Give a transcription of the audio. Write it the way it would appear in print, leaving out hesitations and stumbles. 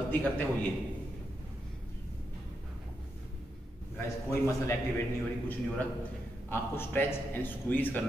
गलती करते हैं वो ये गाइस, कोई मसल एक्टिवेट नहीं हो रही, कुछ नहीं हो रहा। आपको stretch and squeeze करना।